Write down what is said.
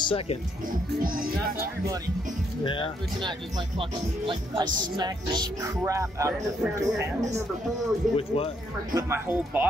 Second. That's everybody. Yeah. It's not just my fucking like. I smacked the crap out of the freaking panels. With what? With my whole body.